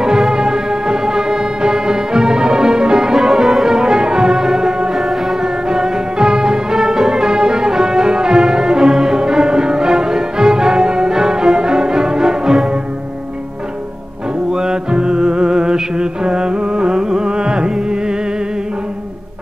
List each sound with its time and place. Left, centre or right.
0.3 s music: centre
3.5 s brass instrument: centre
4.9 s music: centre
14.5 s music: centre